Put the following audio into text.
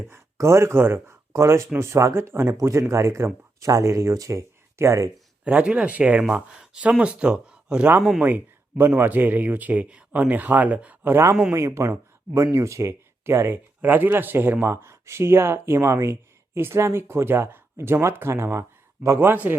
ઘર ઘર કળશનું સ્વાગત અને પૂજન કાર્યક્રમ ચાલી રહ્યો છે. ત્યારે રાજુલા શહેરમાં સમસ્ત રામમય બનવા જઈ રહ્યું છે અને હાલ રામમય પણ બન્યું છે. ત્યારે રાજુલા શહેરમાં શિયા ઇમામી ઇસ્લામિક ખોજા જમાતખાનામાં ભગવાન શ્રી